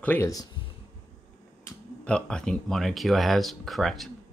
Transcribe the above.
Clears. But I think Monocure has cracked